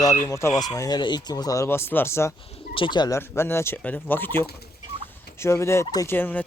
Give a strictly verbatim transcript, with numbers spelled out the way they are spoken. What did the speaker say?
Yumurta basmayı, hele ilk yumurtaları bastılarsa çekerler. Ben neden çekmedim? Vakit yok. Şöyle bir de tek elimle.